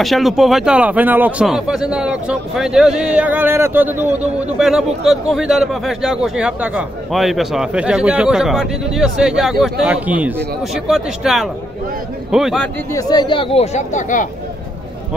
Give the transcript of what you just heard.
Castelo do Povo vai estar lá, fazendo a locução. Fazendo a locução com fé em Deus e a galera toda do Pernambuco todo convidada para a festa de agosto em Jabitacá. Olha aí, pessoal, a festa de agosto em Jabitacá. A partir do dia 6 de agosto tem a 15. O Chicote Estrala. A partir do dia 6 de agosto, Jabitacá.